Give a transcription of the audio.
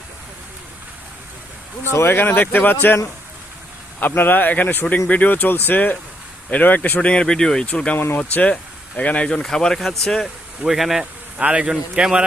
So এখানে দেখতে পাচ্ছেন আপনারা, এখানে শুটিং ভিডিও চলছে। এটাও একটা শুটিং এর ভিডিও, চুল কামানো হচ্ছে। এখানে একজন খাবার খাচ্ছে, ওইখানে আর একজন ক্যামেরা।